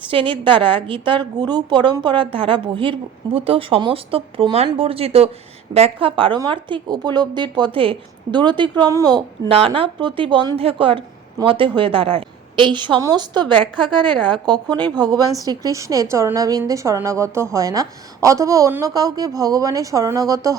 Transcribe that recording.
শ্রেণীর দ্বারা গীতার গুরু পরম্পরার ধারা বহির্ভূত সমস্ত প্রমাণবর্জিত ব্যাখ্যা পারমার্থিক উপলব্ধির পথে দুরতিক্রম্য নানা প্রতিবন্ধকর মতে হয়ে দাঁড়ায়। এই সমস্ত ব্যাখ্যাকারেরা কখনোই ভগবান শ্রীকৃষ্ণের চরণারবিন্দে শরণাগত হয় না অথবা অন্য কাউকে ভগবানের শরণাগত।